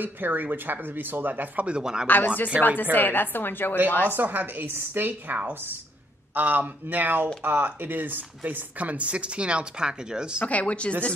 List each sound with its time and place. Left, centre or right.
0.0 s speech: right
1.7 s speech: centre
2.0 s a woman's voice: left
4.1 s a woman's voice: right; by 10.4 s centre
10.4 s speech: left